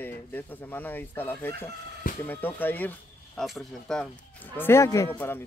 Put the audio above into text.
De esta semana, ahí está la fecha que me toca ir a presentarme. Entonces, sea que para mi